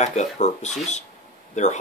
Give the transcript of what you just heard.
Backup purposes. They're